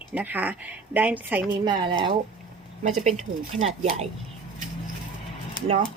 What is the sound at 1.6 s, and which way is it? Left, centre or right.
Speech, centre.